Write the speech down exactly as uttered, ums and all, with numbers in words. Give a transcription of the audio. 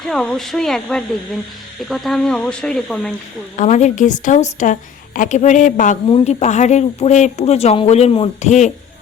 অবশ্যই একবার দেখবেন, একথা আমি অবশ্যই রেকমেন্ড করব। আমাদের গেস্ট হাউসটা একেবারে বাঘমুন্ডি পাহাড়ের উপরে, পুরো জঙ্গলের মধ্যে।